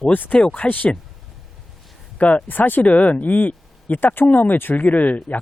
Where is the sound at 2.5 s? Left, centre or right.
Left.